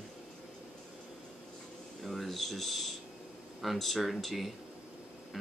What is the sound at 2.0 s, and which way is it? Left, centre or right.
Speech, centre.